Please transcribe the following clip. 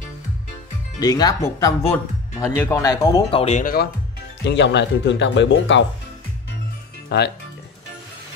Điện áp 100V. Hình như con này có 4 cầu điện đấy các bác. Những dòng này thường thường trang bị 4 cầu. Đấy.